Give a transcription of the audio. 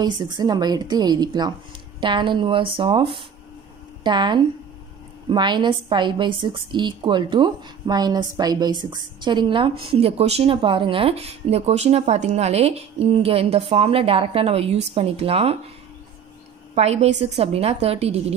6 நம்ம எடுத்து எழுதிக்கலாம். Tan inverse of tan minus pi by 6 equal to minus pi by 6. சரிங்களா? இந்த கொஷினை பாருங்கள். இந்த கொஷினை பார்த்தீங்கனாலே இங்கே இந்த ஃபார்மில் டேரெக்டாக நம்ம யூஸ் பண்ணிக்கலாம். Pi by 6 அப்படின்னா 30 டிகிரி.